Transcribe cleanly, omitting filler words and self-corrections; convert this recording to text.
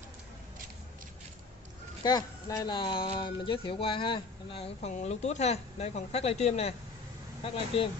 Ok, đây là mình giới thiệu qua ha, là phần Bluetooth ha, đây phần phát livestream nè, phát livestream.